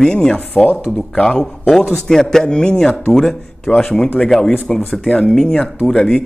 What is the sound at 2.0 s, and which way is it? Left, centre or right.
A man's voice, centre.